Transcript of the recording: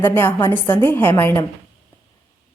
అందరినీ ఆహ్వానిస్తుంది హేమాయణం.